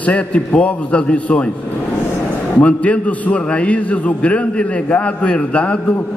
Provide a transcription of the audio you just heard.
Sete povos das missões, mantendo suas raízes o grande legado herdado.